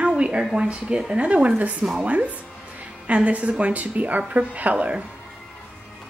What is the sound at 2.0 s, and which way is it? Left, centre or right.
A woman's voice, right.